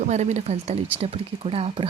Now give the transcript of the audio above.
పరమైన ఫలితాలు ఇచ్చినప్పటికీ కూడా.